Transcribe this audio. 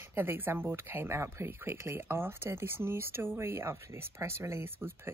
Now, the exam board came out pretty quickly after this news story, after this press release was put